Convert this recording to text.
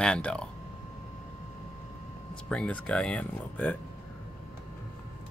Let's bring this guy in a little bit.